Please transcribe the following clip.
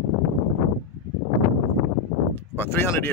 About 300 years.